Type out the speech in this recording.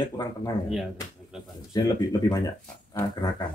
Kurang tenang ya. Iya, Jadi lebih banyak gerakan.